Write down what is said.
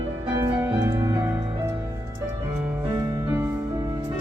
(no speech)